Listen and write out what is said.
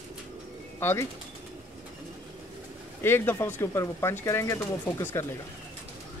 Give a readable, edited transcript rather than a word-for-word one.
आ गई। एक दफ़ा उसके ऊपर वो पंच करेंगे तो वो फोकस कर लेगा।